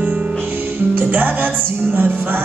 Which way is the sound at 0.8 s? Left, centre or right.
Right.